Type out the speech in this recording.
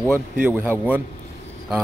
One here we have one.